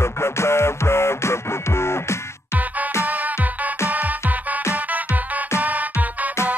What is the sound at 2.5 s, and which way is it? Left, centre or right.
Music, right.